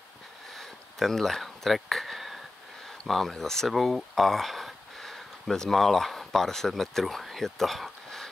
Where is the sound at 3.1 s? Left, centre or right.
Centre.